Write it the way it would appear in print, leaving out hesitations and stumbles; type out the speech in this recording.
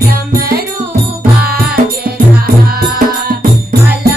डमरू बाज रहा।